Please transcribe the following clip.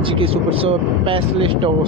Super specialist.